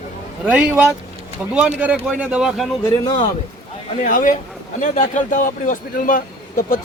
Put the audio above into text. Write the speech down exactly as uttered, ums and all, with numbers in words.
રહી વાત, ભગવાન કરે કોઈને દવાખાનું ઘરે ન આવે અને આવે અને દાખલ થાવ આપણી હોસ્પિટલમાં તો.